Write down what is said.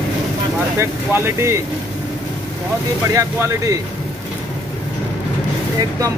Perfect quality, बहुत ही बढ़िया quality, एकदम।